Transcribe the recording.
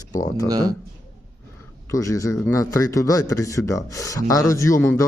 Плата, да? Тоже є на три туди і три сюди. А розйомом давай.